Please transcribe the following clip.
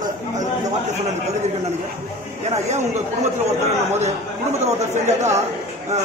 இந்த வார்த்தை சொல்ல கருதிருக்கேன்னு நினைக்கிறேன். ஏன்னா ஏன் உங்கள் குடும்பத்தில் ஒருத்தர் போது குடும்பத்தில் ஒருத்தர் செஞ்சால் தான்.